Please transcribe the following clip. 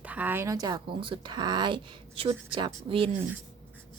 ท้ายเนาะจ้า โค้งสุดท้าย ชุดจับวิน